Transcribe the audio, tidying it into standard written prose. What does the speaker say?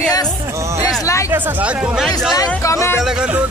Please like, comment.